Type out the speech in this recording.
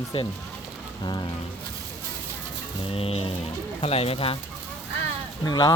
เส้น นี่เท่าไหร่ไหมคะ100